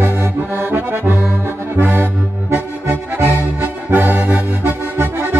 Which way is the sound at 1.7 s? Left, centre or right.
Right.